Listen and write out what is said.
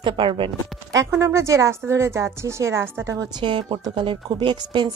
পারবেন। এখন আমরা যে রাস্তা ধরে যাচ্ছি সেই রাস্তাটা হচ্ছে পর্তুগালের খুবই এক্সপেন্সিভ।